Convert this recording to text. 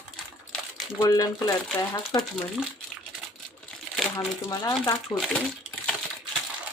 Golden कलरचा आहे हा कटमणी. तर हा मी तुम्हाला दाखवते.